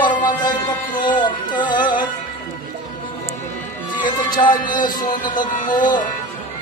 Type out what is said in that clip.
وندے بہٕ کرٛوکھ تٔتھۍ۔ دیٖدٕ چانہِ سوٚن لوٚگمُت۔